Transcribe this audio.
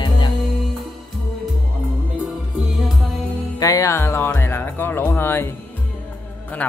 Em nha. Cái lo này là nó có lỗ hơi, nó nằm.